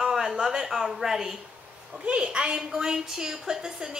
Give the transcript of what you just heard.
Oh, I love it already. Okay, I am going to put this in the